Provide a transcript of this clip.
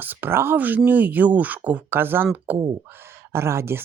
Справжню юшку в казанку, радісно.